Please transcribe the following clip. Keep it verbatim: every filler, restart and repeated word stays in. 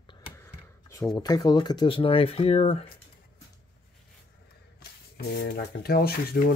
So we'll take a look at this knife here. And I can tell she's doing